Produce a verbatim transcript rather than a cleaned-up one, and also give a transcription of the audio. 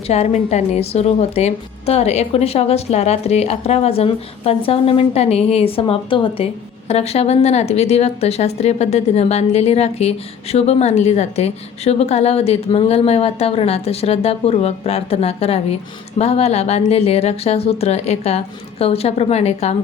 चार मिनिटांनी सुरू होते, तर एकोणीस ऑगस्टला रात्री अकरा वाजून पंचावन्न मिनिटांनी ही समाप्त होते. रक्षाबंधनात विधिवत शास्त्रीय पद्धतीनं बांधलेली राखी शुभ मानली जाते. शुभ कालावधीत मंगलमय वातावरणात श्रद्धापूर्वक प्रार्थना करावी. भावाला बांधलेले रक्षासूत्र एका कवचाप्रमाणे काम.